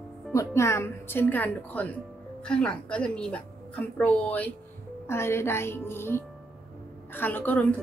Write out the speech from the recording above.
งดงามเช่นกันทุกคน ข้างหลังก็จะมีแบบคำโปรย อะไรใดๆอย่างนี้ นะคะแล้วก็รวมถึง